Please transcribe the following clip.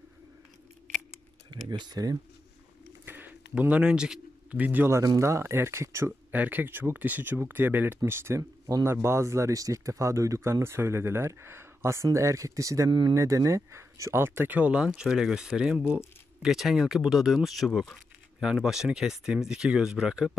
Şöyle göstereyim. Bundan önceki videolarımda erkek çubuk, dişi çubuk diye belirtmiştim. Onlar bazıları işte ilk defa duyduklarını söylediler. Aslında erkek dişi dememin nedeni şu alttaki olan, şöyle göstereyim. Bu geçen yılki budadığımız çubuk. Yani başını kestiğimiz, iki göz bırakıp.